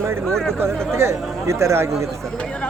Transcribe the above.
ಮಾಡಿ ನೋಡಬೇಕು ಅನ್ನೋದಕ್ಕೆ ಈ ಥರ ಆಗಿ ಹೋಗಿದೆ ಸರ್.